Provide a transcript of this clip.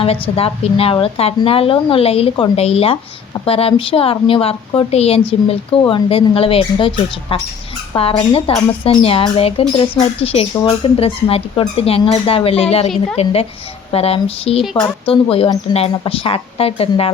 വെച്ചതാ. പിന്നെ അവൾ കരഞ്ഞാലോ എന്നുള്ളതിൽ കൊണ്ടുപോയില്ല. അപ്പോൾ റംഷു പറഞ്ഞു വർക്കൗട്ട് ചെയ്യാൻ ജിമ്മിലേക്ക് പോകണ്ട്, നിങ്ങൾ വരണ്ടോ ചോദിച്ചിട്ടാ. പറഞ്ഞ താമസം ഞാൻ വേഗം ഡ്രസ്സ് മാറ്റി ഷേക്കുമ്പോൾക്കും ഡ്രസ്സ് മാറ്റി കൊടുത്ത് ഞങ്ങളിതാ വെളിയിൽ ഇറങ്ങി നിൽക്കുന്നുണ്ട്. അപ്പോൾ റംഷി പുറത്തൊന്ന് പോയി വന്നിട്ടുണ്ടായിരുന്നു. അപ്പോൾ ഷർട്ട് ഇട്ടിട്ടുണ്ടായിരുന്നു.